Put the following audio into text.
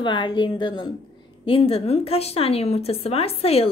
Var Linda'nın. Linda'nın kaç tane yumurtası var sayalım.